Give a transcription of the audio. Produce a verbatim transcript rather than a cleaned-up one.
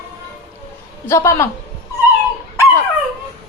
झोपा मग. झोप.